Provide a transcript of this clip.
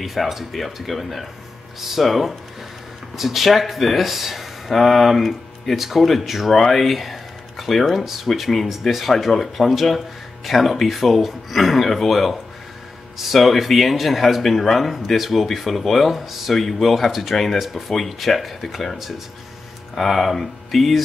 Thou to be able to go in there. So to check this, it's called a dry clearance, which means this hydraulic plunger cannot be full of oil. So if the engine has been run, this will be full of oil, so you will have to drain this before you check the clearances. These